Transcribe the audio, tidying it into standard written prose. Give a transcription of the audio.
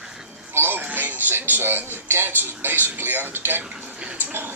Low means it's cancer is basically undetectable.